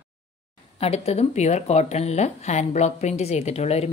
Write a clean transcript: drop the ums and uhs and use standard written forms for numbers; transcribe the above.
അടുത്തതും പ്യുവർ കോട്ടണിൽ hand block print ചെയ്തിട്ടുള്ള ഒരു